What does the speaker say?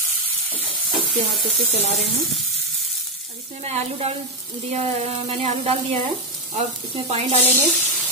इसके हाथों से चला रहे हैं। अब इसमें मैंने आलू डाल दिया है। अब इसमें पानी डालेंगे।